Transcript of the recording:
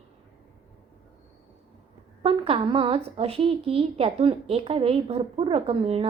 पण कामच अशी की त्यातून एका वेळी भरपूर रक्कम मिळणं.